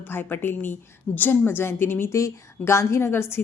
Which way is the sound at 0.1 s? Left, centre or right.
Left.